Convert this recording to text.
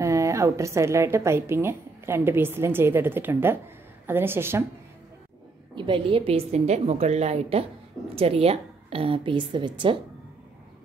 Outer സൈഡിലായിട്ട് piping രണ്ട് പീസിലും ചെയ്തെടുത്തിട്ടുണ്ട്. അതിനുശേഷം ഈ വലിയ പീസിന്റെ മുകളിലായിട്ട് ചെറിയ പീസ് വെച്ച്.